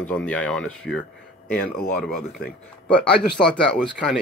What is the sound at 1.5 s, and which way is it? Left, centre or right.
Speech, left.